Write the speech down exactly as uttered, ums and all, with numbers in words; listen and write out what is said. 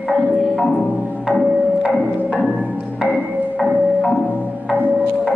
(no speech)